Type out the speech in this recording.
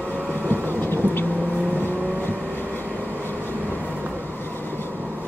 (no speech)